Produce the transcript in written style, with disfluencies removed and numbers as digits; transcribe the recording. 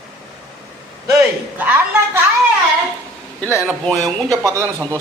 டேய், காலைல காய. இல்லை, என்ன மூஞ்ச பார்த்தா தானே சந்தோஷம்.